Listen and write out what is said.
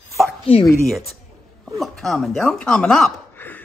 Fuck you, idiot. I'm not calming down, I'm calming up.